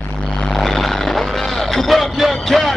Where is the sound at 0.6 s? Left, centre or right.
Centre.